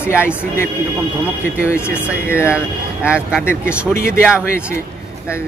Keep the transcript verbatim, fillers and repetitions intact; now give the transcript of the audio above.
আইসিদের কীরকম ধমক খেতে হয়েছে, তাদেরকে সরিয়ে দেওয়া হয়েছে।